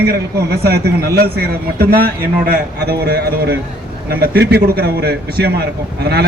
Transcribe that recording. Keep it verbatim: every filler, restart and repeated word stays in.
இளைஞர்களுக்கும் விவசாயத்துக்கும் நல்லது செய்யறது மட்டும்தான் என்னோட அதை ஒரு அது ஒரு நம்ம திருப்பி கொடுக்குற ஒரு விஷயமா இருக்கும். அதனால.